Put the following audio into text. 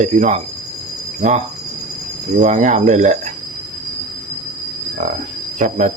พี่น้อง เนาะ ถือว่างามเลยแหละ แคปหน้า